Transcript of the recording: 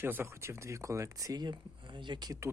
Я захотів дві колекції, які тут.